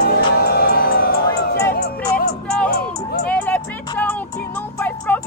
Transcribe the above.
O índio é pretão, ele é pretão que não faz prova.